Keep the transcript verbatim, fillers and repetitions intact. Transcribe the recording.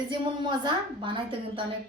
যেমন মজা, বানাইতে কিন্তু অনেক।